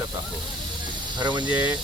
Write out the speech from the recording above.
आहोत. खरं म्हणजे.